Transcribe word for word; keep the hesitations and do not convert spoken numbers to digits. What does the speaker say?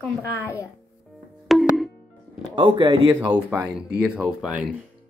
Kan draaien. Oké, die heeft hoofdpijn. Die heeft hoofdpijn.